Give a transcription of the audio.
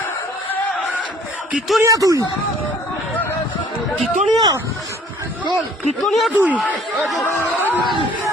কীর্তনিয়া তুই, কীর্তনিয়া, কীর্তনিয়া তুই।